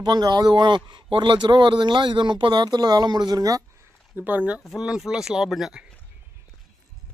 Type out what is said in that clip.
அது 1 லட்ச ரூபா வருதுங்களா. இது 30,000 வேலை முடிஞ்சிருங்க. இப்போ பாருங்க, ஃபுல் அண்ட் ஃபுல்லாக ஸ்லாபுங்க.